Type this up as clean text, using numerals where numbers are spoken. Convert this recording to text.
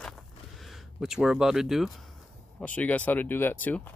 which we're about to do. I'll show you guys how to do that too.